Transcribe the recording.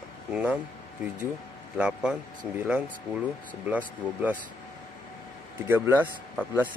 6, 7, 8, 9, 10, 11, 12, 13, 14,